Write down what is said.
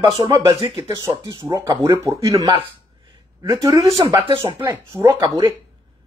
Bassolma Bazié qui était sorti sous Roch Kaboré pour une marche. Le terrorisme battait son plein sous Roch Kaboré.